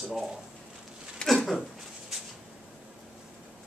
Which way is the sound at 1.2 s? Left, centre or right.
Centre.